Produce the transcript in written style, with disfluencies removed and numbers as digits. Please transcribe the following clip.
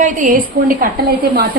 అయితే వేసుకోండి కట్టలు అయితే మాత్రం.